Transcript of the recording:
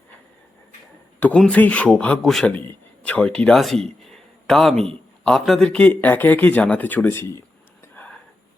তো কোন সেই সৌভাগ্যশালী ছয়টি রাশি, তা আমি আপনাদেরকে একে একে জানাতে চলেছি।